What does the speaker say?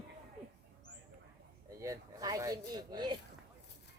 ใจเย็น ใครกินอีกนี้